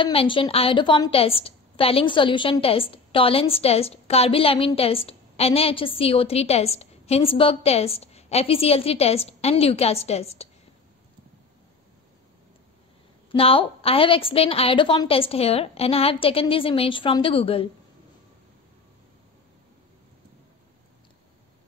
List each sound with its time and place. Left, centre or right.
0.0 s a woman's voice: centre
13.3 s a woman's voice: centre